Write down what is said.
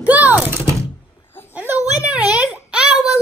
Go! And the winner is Alba.